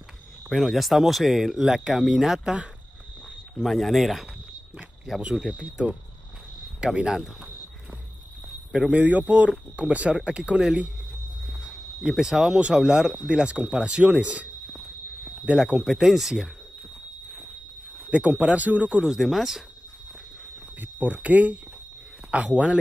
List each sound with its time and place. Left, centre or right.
0.7 s speech: centre
3.5 s speech: centre
5.5 s speech: centre
8.9 s speech: right; by 10.9 s centre
12.0 s speech: centre; by 15.6 s right
15.8 s speech: centre
18.1 s speech: right
19.0 s speech: centre
20.8 s speech: right